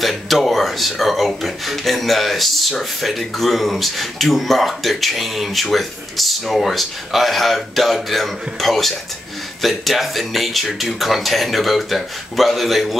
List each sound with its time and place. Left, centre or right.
0.0 s speech: centre